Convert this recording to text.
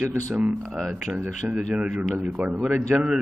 چه قسم transaction در general journal record می‌کنه؟ General.